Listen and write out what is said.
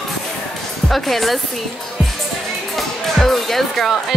Okay, let's see. Oh, yes, girl.